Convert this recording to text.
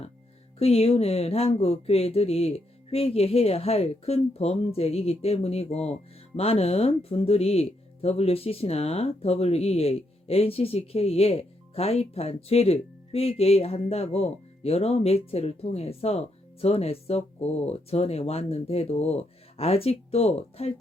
그 이유는 한국 교회들이 회개해야 할 큰 범죄이기 때문이고 많은 분들이 WCC나 WEA, NCCK에 가입한 죄를 회개해야 한다고 여러 매체를 통해서 전했었고 전해왔는데도 아직도